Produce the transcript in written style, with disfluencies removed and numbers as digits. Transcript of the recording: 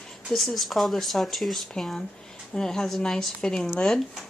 This is called a Sauteuse pan, and it has a nice fitting lid.